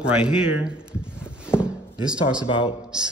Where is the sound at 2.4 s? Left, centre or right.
Left.